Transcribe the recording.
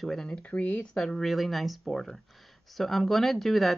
To it, and it creates that really nice border. So I'm going to do that.